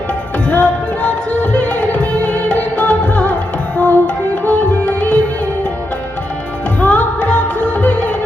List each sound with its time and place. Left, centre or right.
0.4 s music: left
6.7 s music: left